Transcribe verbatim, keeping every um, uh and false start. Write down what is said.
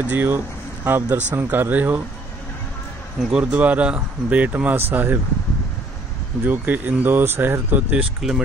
जियो, आप दर्शन कर रहे हो गुरुद्वारा बेटमा साहिब, जो कि इंदौर शहर तो तीस किलोमीटर।